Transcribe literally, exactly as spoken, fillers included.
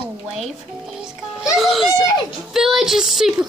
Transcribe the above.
Away from these guys. Village is super.